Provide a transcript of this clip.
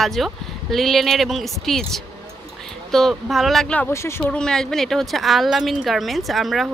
Palazzo লিলেনের এবং stitch. তো ভালো লাগলে অবশ্যই শোরুমে আসবেন। এটা হচ্ছে আল আমিন গার্মেন্টস। আমরা।